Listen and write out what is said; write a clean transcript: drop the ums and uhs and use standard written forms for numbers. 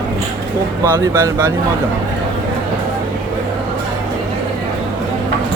খুব ভারী ভারী ভারী মজা।